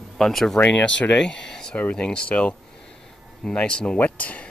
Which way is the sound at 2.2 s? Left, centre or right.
Left.